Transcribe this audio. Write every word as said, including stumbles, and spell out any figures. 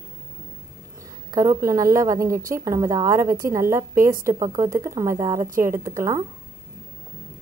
கருவேப்பிலை நல்லா வதங்கிடுச்சு. இப்போ நம்ம இதை ஆற வச்சு நல்லா பேஸ்ட்டு பக்குவத்துக்கு நம்ம இதை அரைச்சி எடுத்துக்கலாம்.